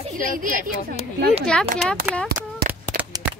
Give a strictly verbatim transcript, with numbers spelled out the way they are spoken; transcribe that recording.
Clap, clap, clap.